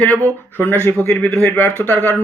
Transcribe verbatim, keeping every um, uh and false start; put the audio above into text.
নেব সন্ন্যাসী ফকির বিদ্রোহের ব্যর্থতার কারণ।